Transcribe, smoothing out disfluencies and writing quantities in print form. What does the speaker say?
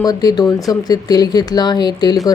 मध्ये 2 चमचे तेल घेतलं आहे. तेल.